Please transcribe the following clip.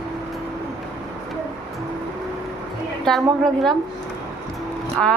চাট মশলা দিলাম। আর।